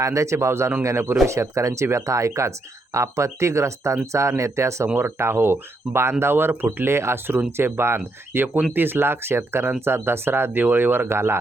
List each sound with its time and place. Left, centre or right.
0.0 s a man's voice: right
1.3 s speech: right
4.9 s speech: right